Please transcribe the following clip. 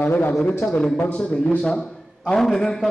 Ladera derecha del embalse de Yesa, aún en el